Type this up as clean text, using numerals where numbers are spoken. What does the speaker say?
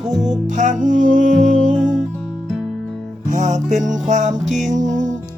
ผูกพัน หากเป็นความจริง